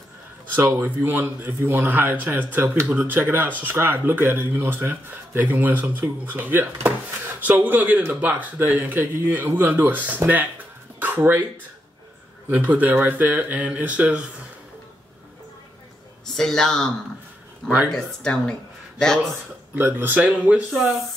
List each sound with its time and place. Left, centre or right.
0.6 s a man's voice: right
11.0 s a sound: right
12.4 s a man's voice: right
16.3 s speech: centre
17.9 s speech: centre
19.7 s a man's voice: right
20.7 s speech: centre